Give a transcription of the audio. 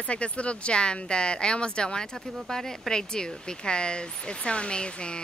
It's like this little gem that I almost don't want to tell people about it, but I do because it's so amazing.